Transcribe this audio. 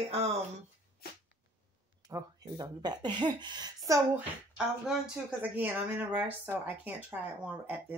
Oh, here we go. We're back. So I'm going to, because again, I'm in a rush, so I can't try it on at this.